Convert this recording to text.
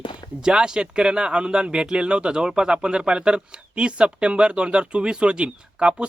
ज्या शेतकऱ्यांना अनुदान भेटलेलं नव्हतं, जवळपास आपण जर पाहिलं तर 30 सप्टेंबर 2024 रोजी कापूस.